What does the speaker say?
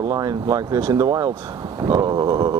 Lion like this in the wild. Oh.